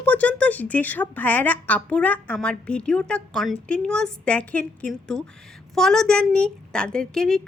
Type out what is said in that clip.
পর্যন্ত যেসব ভাইয়ারা আপুরা আমার ভিডিওটা কন্টিনিউয়াস দেখেন কিন্তু ফলো দেননি, তাদেরকে।